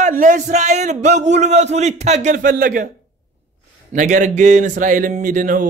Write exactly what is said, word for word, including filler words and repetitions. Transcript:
ለእስራኤል በጉልበቱ ሊታገል ፈለገ። ነገር ግን እስራኤል የሚድነው